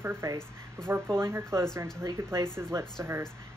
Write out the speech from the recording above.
Her face before pulling her closer until he could place his lips to hers.